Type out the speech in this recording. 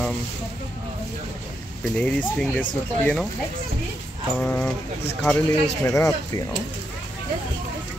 අපි ladies fingers උත් තියෙනවා. කරි ලීව්ස් මෙතනත් තියෙනවා.